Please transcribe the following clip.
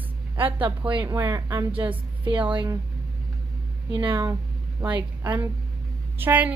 At the point where I'm just feeling, you know, like I'm trying.